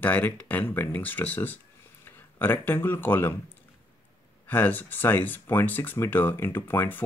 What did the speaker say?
Direct and bending stresses. A rectangular column has size 0.6 meter into 0.4